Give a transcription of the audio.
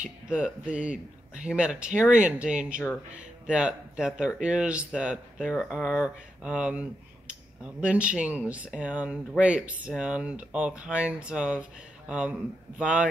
The humanitarian danger that there is, that there are lynchings and rapes and all kinds of